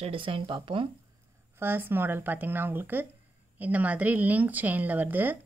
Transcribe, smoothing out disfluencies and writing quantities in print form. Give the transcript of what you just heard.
Design பார்ப்போம். First model பார்த்திங்கன்னா உங்களுக்கு இந்த மாதிரி லிங்க் செயினில் வருது.